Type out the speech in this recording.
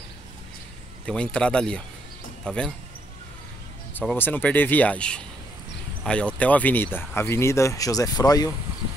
Tem uma entrada ali, ó. Tá vendo? Só pra você não perder viagem. Aí, ó, Hotel Avenida. Avenida José Froio.